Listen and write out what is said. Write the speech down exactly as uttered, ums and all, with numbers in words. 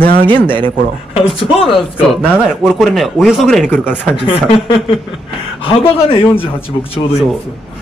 長えんだよね、この。あ、そうなんですか。そう、長い。俺これね、おへそぐらいに来るから、さんじゅうさん。幅がね、よんじゅうはち僕ちょうどいいんですよ。